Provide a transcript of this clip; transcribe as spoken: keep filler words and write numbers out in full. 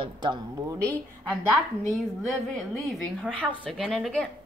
Dunwoody, and that means living, leaving her house again and again.